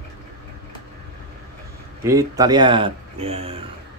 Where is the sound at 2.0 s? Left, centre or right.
Centre.